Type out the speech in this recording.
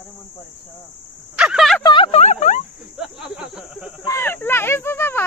मन परेको छ। ल यस्तो त।